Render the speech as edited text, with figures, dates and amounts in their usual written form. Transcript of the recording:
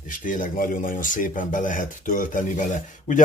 És tényleg nagyon-nagyon szépen be lehet tölteni vele. Ugye